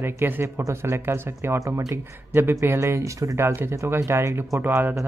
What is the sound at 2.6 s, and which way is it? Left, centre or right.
Speech, right.